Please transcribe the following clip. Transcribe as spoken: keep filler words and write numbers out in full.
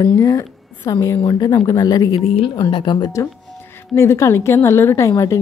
കുറഞ്ഞ സമയം കൊണ്ട് നമുക്ക് നല്ല രീതിയിൽ ഉണ്ടാക്കാൻ പറ്റും. പിന്നെ ഇത് കളിക്കാൻ നല്ലൊരു ടൈമായിട്ട്.